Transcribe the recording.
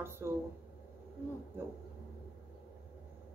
So no.